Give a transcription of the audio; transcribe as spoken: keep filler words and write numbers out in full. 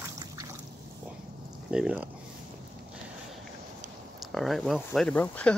Maybe not. All right, well, later, bro.